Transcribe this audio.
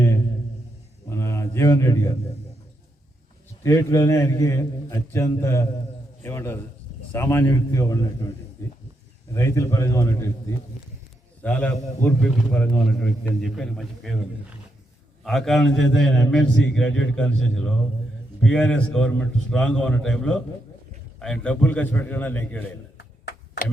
మన జీవన్ రెడ్డి గారు స్టేట్లోనే ఆయనకి అత్యంత ఏమంటారు సామాన్య వ్యక్తిగా ఉన్నటువంటి వ్యక్తి, రైతుల పరంగా ఉన్నటువంటి వ్యక్తి, చాలా పూర్ పీపుల్ పరంగా ఉన్నటువంటి వ్యక్తి అని చెప్పి ఆయన మంచి పేరు ఉంది. ఆ కారణం చేత ఆయన ఎమ్మెల్సీ గ్రాడ్యుయేట్ కాన్స్టిట్యూన్సీలో బీఆర్ఎస్ గవర్నమెంట్ స్ట్రాంగ్గా ఉన్న టైంలో ఆయన డబ్బులు ఖర్చు పెట్టకుండా నెగ్గాడు ఆయన.